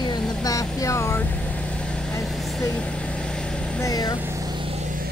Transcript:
Here in the backyard, as you see there.